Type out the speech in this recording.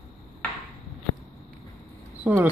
Sonra.